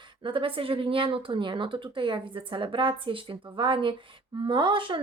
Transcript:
Natomiast jeżeli nie, no to nie. No to tutaj ja widzę celebrację, świętowanie, może.